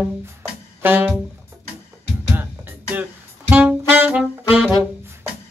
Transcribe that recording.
And two.